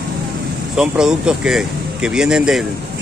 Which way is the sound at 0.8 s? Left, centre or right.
Centre.